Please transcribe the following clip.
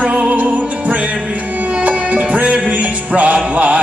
Rode the prairie, and the prairie's brought life.